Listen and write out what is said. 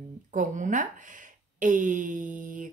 con una. Y